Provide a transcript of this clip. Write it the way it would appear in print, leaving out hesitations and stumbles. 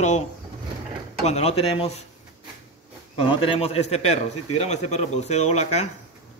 Cuando no tenemos este perro, si tuviéramos este perro, pues usted dobla acá.